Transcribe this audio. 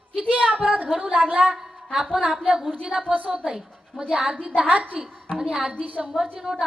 किती अपराध घडू लागला, आपण आपल्या गुरुजीला फसवत आहे. म्हणजे अर्धी 10ची आणि अर्धी 100ची नोट.